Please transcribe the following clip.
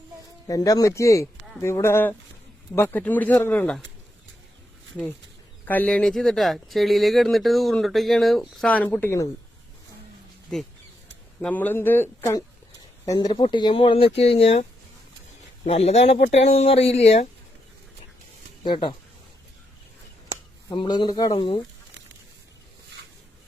എന്റെ അമ്മച്ചിയേ ഇതിവിടെ ബക്കറ്റും പിടിച്ച് നടക്കണ കല്യാണി ചെയ്തിട്ടാ ചെളിയിലേക്ക് കിടന്നിട്ട് ഇത് ഉരുണ്ടിട്ടൊക്കെയാണ് സാധനം പൊട്ടിക്കണത്. ഇതേ നമ്മളെന്ത് എന്തിനു പൊട്ടിക്കാൻ പോണെന്ന് വെച്ച് കഴിഞ്ഞാ നല്ലതാണ് പൊട്ടയാണെന്നൊന്നും അറിയില്ല കേട്ടോ. നമ്മളിങ്ങോട്ട് കടന്നു.